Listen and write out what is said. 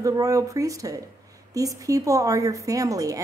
The royal priesthood. These people are your family.